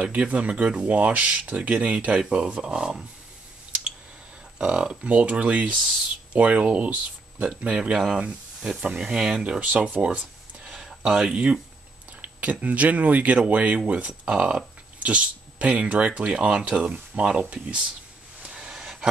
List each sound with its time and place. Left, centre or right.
0.0 s speech: right
4.6 s speech: right
18.4 s a sound: centre